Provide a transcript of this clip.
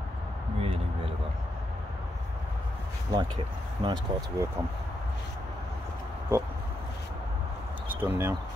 Really, really well. Like it. Nice car to work on. But it's done now.